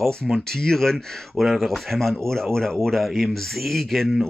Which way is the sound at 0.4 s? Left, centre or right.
Centre.